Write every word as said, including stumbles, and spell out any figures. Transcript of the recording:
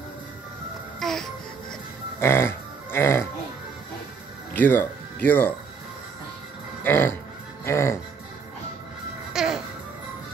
Uh, uh. Get up, get up. Uh, uh.